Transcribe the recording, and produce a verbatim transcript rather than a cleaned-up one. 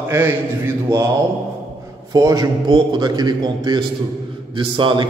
É individual, foge um pouco daquele contexto de sala e